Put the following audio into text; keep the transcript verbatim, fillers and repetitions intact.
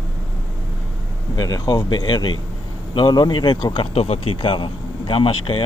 ורחוב בארי. לא, לא נראית כל כך טוב הכיכר. גם השקיה.